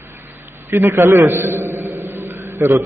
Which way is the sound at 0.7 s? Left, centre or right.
Right.